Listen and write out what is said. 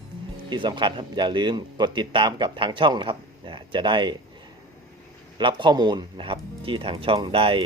ที่สำคัญครับอย่าลืมกดติดตามกับทางช่องนะครับจะได้ รับข้อมูลนะครับที่ทางช่องได้